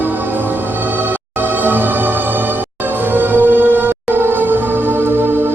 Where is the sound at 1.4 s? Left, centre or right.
Right.